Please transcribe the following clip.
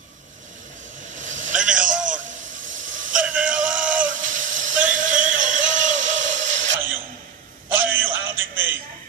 Leave me alone! Leave me alone! Leave me alone! Are you? Why are you hounding me?